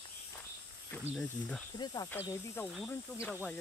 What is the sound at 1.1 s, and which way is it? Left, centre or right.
Speech, centre.